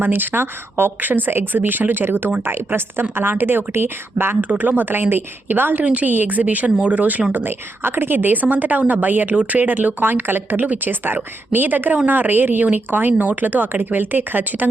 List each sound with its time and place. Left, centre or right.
0.0 s a woman's voice: right
4.4 s a woman's voice: right
5.8 s a woman's voice: right
7.3 s a woman's voice: right
9.3 s speech: right
9.6 s a woman's voice: right